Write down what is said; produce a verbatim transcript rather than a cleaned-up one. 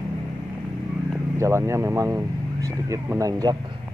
Jalannya memang sedikit menanjak.